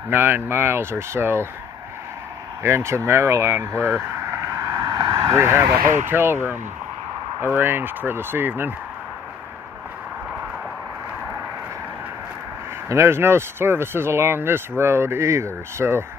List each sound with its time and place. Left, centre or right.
0.1 s speech: right
2.6 s speech: right
5.3 s speech: right
12.8 s speech: right